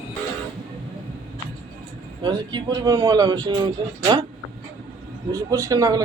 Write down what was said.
কি পরিমাণ ময়লা মেশিনের মধ্যে, হ্যাঁ, বেশি পরিষ্কার না করলে।